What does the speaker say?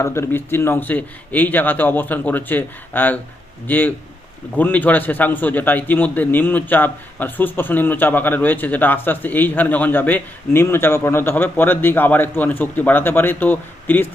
ভারতের বিস্তীর্ণ অংশে এই জায়গাতে অবস্থান করেছে যে ঘূর্ণিঝড়ের শেষাংশ, যেটা ইতিমধ্যে নিম্নচাপ মানে সুস্পষ্ট নিম্নচাপ আকারে রয়েছে, যেটা আস্তে আস্তে এইখানে যখন যাবে নিম্নচাপে পরিণত হবে, পরের দিকে আবার একটুখানি শক্তি বাড়াতে পারে। তো 30।